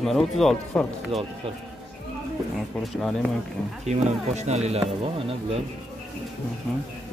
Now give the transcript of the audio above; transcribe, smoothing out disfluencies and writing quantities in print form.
Mana 36 40. 36 40. Mana ko'rishlaring mumkin. Keyin mana poshnalilari bor, mana bular.